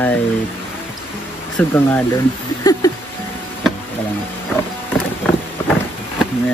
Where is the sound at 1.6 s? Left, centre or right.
Centre.